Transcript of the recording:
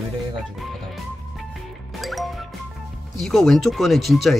의뢰해가지고 받아온. 이거 왼쪽 거는 진짜.